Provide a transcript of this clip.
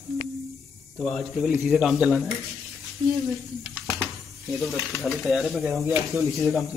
तो आज केवल इसी से काम चलाना है। ये तो व्रत की थाली तैयार है, मैं कह रहा हूँ कि आज केवल इसी से काम।